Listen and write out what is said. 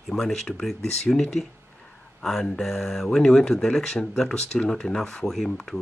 He managed to break this unity, and when he went to the election, that was still not enough for him to